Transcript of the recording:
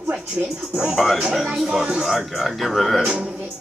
Her body bad as fuck, though. I give her that.